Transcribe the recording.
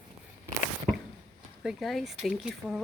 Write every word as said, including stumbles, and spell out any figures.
Okay guys, thank you for